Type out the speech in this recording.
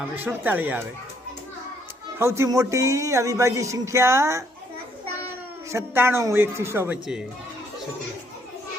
આવે, 47 આવે. સૌથી મોટી અવિભાજ્ય સંખ્યા 97, 1થી 100 વચ્ચે.